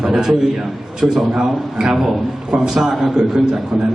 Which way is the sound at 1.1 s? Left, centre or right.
Right.